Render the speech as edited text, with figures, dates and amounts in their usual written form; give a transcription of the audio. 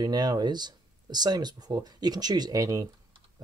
Now is the same as before. You can choose any.